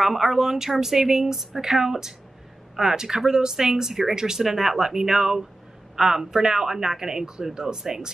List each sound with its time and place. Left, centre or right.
0.0 s speech: centre
4.4 s speech: centre